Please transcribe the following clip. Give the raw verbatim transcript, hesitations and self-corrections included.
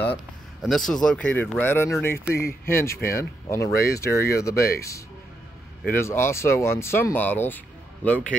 And this is located right underneath the hinge pin on the raised area of the base. It is also on some models located